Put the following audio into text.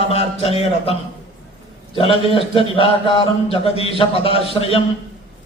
ನಾಮಾರ್ಚನೆ ರತಂ ಜಲಜ್ಯೇಷ್ಠ ನಿವಾಕಾರಂ Jagadish ಪದಾಶ್ರಯಂ.